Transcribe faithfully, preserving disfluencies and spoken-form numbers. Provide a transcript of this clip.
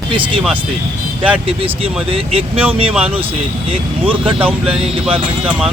T scheme असते, त्या T P स्कीममध्ये एकमेव मी माणूस आहे, एक मूर्ख टाउन प्लॅनिंग डिपार्टमेंटचा माणूस.